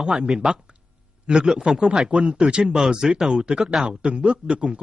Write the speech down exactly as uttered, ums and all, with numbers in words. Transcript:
Hoại miền Bắc. Lực lượng phòng không hải quân từ trên bờ dưới tàu tới các đảo từng bước được củng cố.